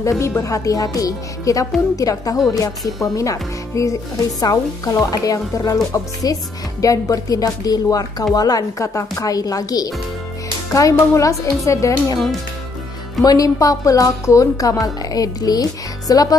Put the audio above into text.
Lebih berhati-hati. Kita pun tidak tahu reaksi peminat. Risau kalau ada yang terlalu obses dan bertindak di luar kawalan, kata Kai lagi. Kai mengulas insiden yang menimpa pelakon Kamal Adli selepas